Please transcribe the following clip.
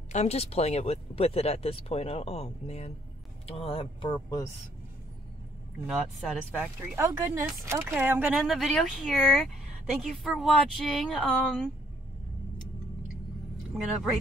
I'm just playing it with it at this point. Oh man. Oh, that burp was not satisfactory. Oh goodness. Okay, I'm gonna end the video here. Thank you for watching. I'm gonna rate